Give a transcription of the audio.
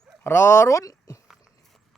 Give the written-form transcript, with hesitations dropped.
รอรุ้น